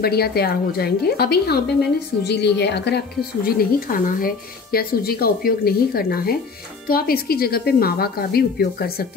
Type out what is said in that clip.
बढ़िया तैयार हो जाएंगे। अभी यहाँ पे मैंने सूजी ली है। अगर आपको सूजी नहीं खाना है या सूजी का उपयोग नहीं करना है तो आप इसकी जगह पे मावा का भी उपयोग कर सकते।